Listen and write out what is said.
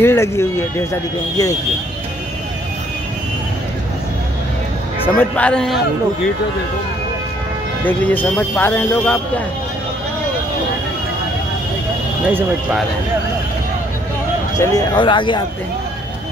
भीड़ लगी हुई है, ढेर सारी। ये देखिए, समझ पा रहे हैं आप लोग? देख लीजिए, समझ पा रहे हैं लोग आप? क्या नहीं समझ पा रहे हैं? चलिए और आगे आते हैं।